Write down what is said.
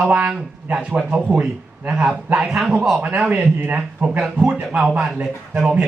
ระวังอย่าชวนเขาคุยนะครับ หลายครั้งผมออกมาหน้าเวทีนะ ผมกำลังพูดอย่างเมามันเลย แต่ผมเห็น